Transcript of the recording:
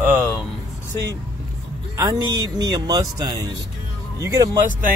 See, I need me a Mustang. You get a Mustang.